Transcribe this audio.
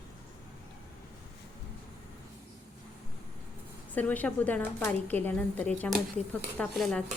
सर्व साबुदाणा बारीक केल्यानंतर याच्यामध्ये फक्त आपल्याला